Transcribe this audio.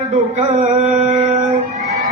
डोकं.